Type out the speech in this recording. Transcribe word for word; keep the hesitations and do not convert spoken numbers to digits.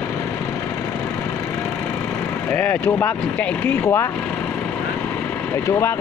Ê, chỗ bác thì chạy kỹ quá. Ở chỗ bác.